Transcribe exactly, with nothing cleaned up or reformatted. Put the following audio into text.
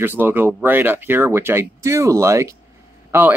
Logo right up here, which I do like. Oh,